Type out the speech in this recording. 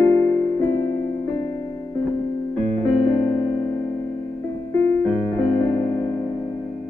(no speech)